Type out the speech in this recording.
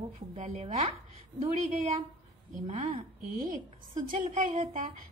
ફુગ્ગા લેવા દોડી ગયા. એમાં એક સુજલભાઈ હતા.